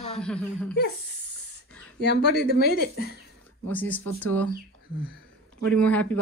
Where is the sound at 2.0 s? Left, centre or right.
Left.